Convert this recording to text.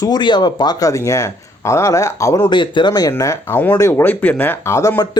சூர்யாவை பார்க்காதீங்க, அதனால் அவனுடைய திறமை என்ன, அவனுடைய உழைப்பு என்ன, அதை மட்டும்.